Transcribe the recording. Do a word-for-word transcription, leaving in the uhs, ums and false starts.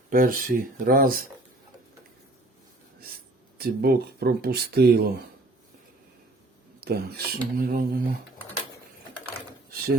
Перший раз стібок пропустило. Так, що ми робимо? Ще.